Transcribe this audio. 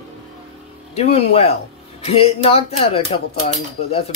Doing well. It knocked out a couple times, but that's